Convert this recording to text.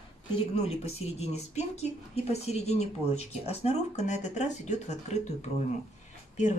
Перегнули посередине спинки и посередине полочки. А сноровка на этот раз идет в открытую пройму. Первый.